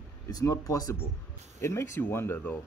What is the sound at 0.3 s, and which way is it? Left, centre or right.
Speech, left.